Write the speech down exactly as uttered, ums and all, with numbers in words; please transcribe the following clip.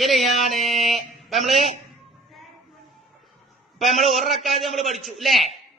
ഇങ്ങനെയാണ്. ഇപ്പൊ നമ്മള് ഇപ്പൊ നമ്മള് ഒരു റക്അത്ത് നമ്മൾ പഠിച്ചു അല്ലേ?